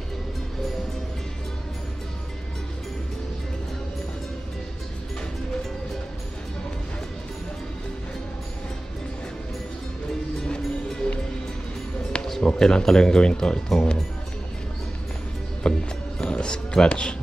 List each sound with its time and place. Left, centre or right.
10.4 s music: centre
12.3 s speech: centre
15.6 s music: centre